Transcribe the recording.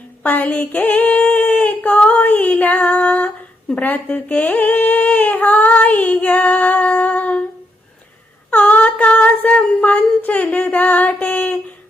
పలికే కోయిలా బ్రతుకే హాయిగా. ఆకాశం మంచులు దాటే.